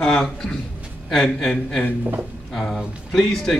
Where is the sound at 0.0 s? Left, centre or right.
Centre.